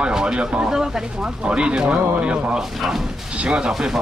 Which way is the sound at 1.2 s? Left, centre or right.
Right.